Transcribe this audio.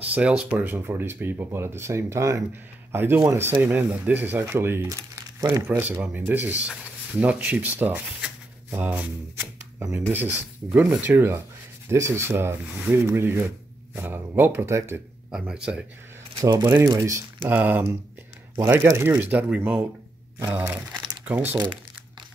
Salesperson for these people, but at the same time, I do want to say, man, that this is actually quite impressive. I mean, this is not cheap stuff. I mean, this is good material. This is really, really good. Well protected, I might say. So, but anyways, what I got here is that remote console.